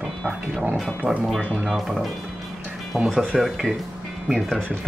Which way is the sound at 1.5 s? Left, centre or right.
Centre.